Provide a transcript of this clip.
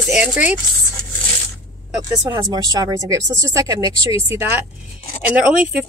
And grapes. Oh, this one has more strawberries and grapes. So it's just like a mixture. You see that? And they're only 50.